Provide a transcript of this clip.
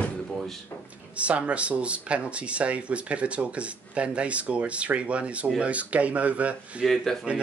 The boys. Sam Russell's penalty save was pivotal because then they score, it's 3-1, it's almost game over. Yeah, definitely.